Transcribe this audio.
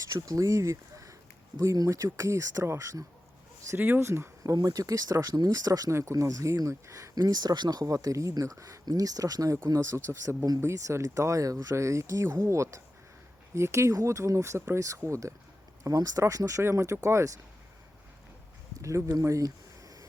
Чутливі, бо їм матюки страшно. Серйозно? Вам матюки страшно? Мені страшно, як у нас гинуть. Мені страшно ховати рідних. Мені страшно, як у нас оце все бомбиться, літає вже. Який год? Який год воно все происходить? А вам страшно, що я матюкаюсь? Любі мої.